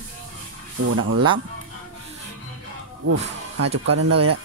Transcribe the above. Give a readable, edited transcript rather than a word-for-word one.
Ủa, nặng lắm. 20 cân đến nơi đấy.